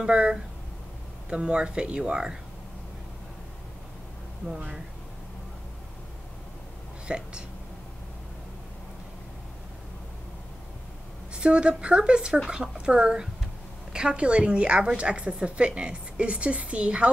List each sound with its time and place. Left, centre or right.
0.0 s a woman's voice: centre
7.1 s a woman's voice: centre
11.3 s a woman's voice: centre